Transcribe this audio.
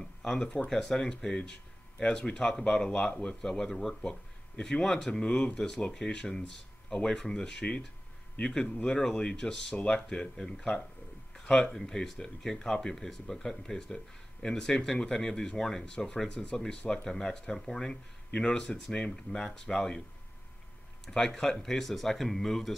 On the forecast settings page, as we talk about a lot with WeatherWorkbook, if you want to move this locations away from this sheet, you could literally just select it and cut and paste it. You can't copy and paste it, but cut and paste it. And the same thing with any of these warnings. So for instance, let me select a max temp warning. You notice it's named max value. If I cut and paste this, I can move this